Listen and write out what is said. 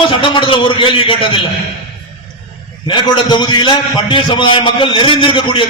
சட்டமன்றத்தில் ஒரு கேள்வி கேட்டதில்லை. நிலக்கோட்டை தொகுதியில பட்டியல் சமுதாய மக்கள் நிறைந்திருக்கக்கூடிய.